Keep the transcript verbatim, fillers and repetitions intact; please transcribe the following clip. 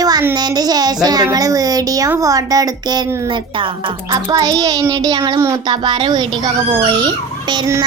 വന്നതിന്റെ ശേഷം ഞങ്ങള് വീഡിയോ ഫോട്ടോ എടുക്കായിരുന്നു കേട്ടോ. അപ്പൊ അത് കഴിഞ്ഞിട്ട് ഞങ്ങള് മൂത്താപ്പാറ വീട്ടിലേക്കൊക്കെ പോയി. പെരുന്നാൾ.